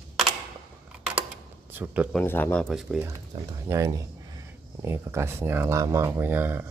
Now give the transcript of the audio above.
Sudut pun sama bosku ya. Contohnya ini bekasnya lama punya.